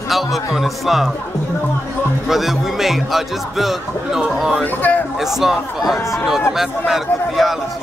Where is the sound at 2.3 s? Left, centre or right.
Centre.